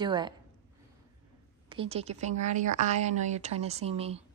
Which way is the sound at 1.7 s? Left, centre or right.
Centre.